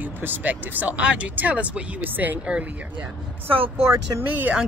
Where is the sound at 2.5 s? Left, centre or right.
Centre.